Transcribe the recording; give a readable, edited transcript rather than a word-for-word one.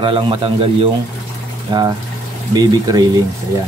Para lang matanggal yung baby railings. Ayan.